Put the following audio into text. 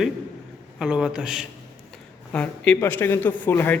আলো বাতাস। আর এই পাশটা কিন্তু ফুল হাইট।